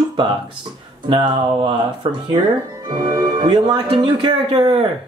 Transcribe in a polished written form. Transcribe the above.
Jukebox. Now, from here, we unlocked a new character!